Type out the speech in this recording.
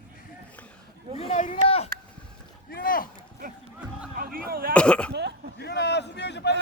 일어나 일어나 일어나 일어나 수비해줘 빨리.